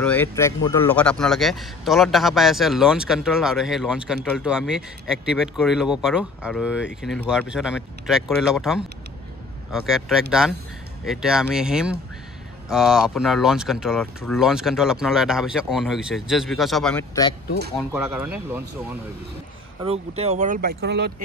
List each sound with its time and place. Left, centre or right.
0.0 s a man's voice: centre
17.9 s a man's voice: centre
19.8 s speech: centre